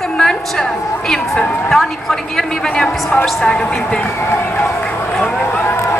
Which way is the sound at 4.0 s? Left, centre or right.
Left.